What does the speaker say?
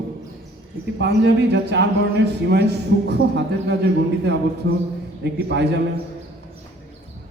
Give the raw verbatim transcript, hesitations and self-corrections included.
একটি পাঞ্জাবি যা চার বর্ণের সীমায় সূক্ষ্ম হাতের কাজের গণ্ডিতে আবদ্ধ, একটি পায়জামা।